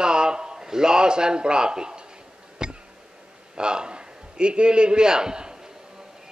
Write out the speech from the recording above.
Of loss and profit. Equilibrium.